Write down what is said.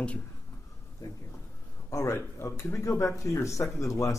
Thank you. Thank you. All right. Can we go back to your second to the last